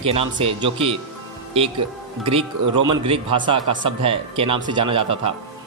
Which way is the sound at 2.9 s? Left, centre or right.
Centre.